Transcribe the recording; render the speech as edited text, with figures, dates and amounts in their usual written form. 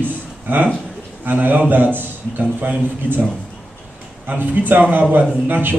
Huh? And around that, you can find Freetown. And Freetown Harbour, the natural